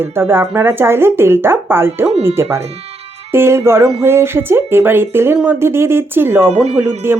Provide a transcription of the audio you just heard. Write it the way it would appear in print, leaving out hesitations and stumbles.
তবে আপনারা চাইলে তেলটা পাল্টেও নিতে পারেন। তেল গরম হয়ে এসেছে। এবার এই তেলের মধ্যে দিয়ে দিচ্ছি লবণ হলুদ দিয়ে।